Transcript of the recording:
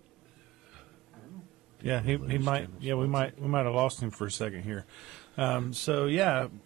Yeah, he might. Yeah, we might have lost him for a second here. So yeah.